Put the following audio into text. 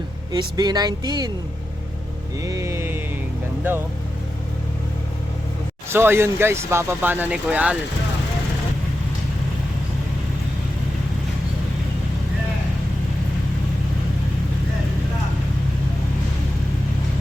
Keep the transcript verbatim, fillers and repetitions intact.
S B nineteen. Eh, ganda oh. So ayun guys, bababa na ni Kuya Al.